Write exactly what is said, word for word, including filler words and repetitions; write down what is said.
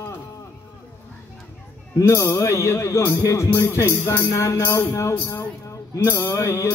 نٲیِد کٲم ہیٚچھمٕژ چھے زنانو، نٲیِد۔